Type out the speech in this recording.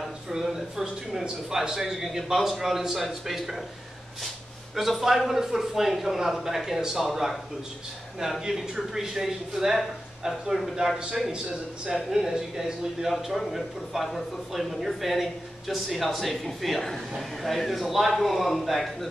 Further, that first 2 minutes and 5 seconds are going to get bounced around inside the spacecraft. There's a 500-foot flame coming out of the back end of solid rocket boosters. Now, to give you true appreciation for that, I've cleared it with Dr. Singh. He says that this afternoon, as you guys leave the auditorium, we're going to put a 500-foot flame on your fanny, just see how safe you feel. Right? There's a lot going on in the back end of